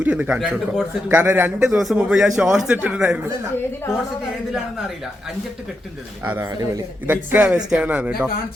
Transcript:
ഒന്ന് കാണിച്ചു കൊടുക്കാം. കാരണം 2 ദിവസം മുമ്പ് ഞാൻ ഷോർട്സ് ഇട്ടിട്ടുണ്ടായിരുന്നു. കോഡ് സെറ്റ് ഏതിലാണെന്ന് അറിയില്ല. അഞ്ചെട്ട് കെട്ടുണ്ട് ഇതില്. അതാ അടിപൊളി. ഇതൊക്കെ വെസ്റ്റേൺ ആണ് കേട്ടോ. ഞാൻ.